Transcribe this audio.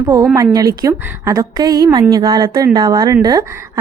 പോവും, മഞ്ഞളിക്കും. അതൊക്കെ ഈ മഞ്ഞുകാലത്ത് ഉണ്ടാവാറുണ്ട്.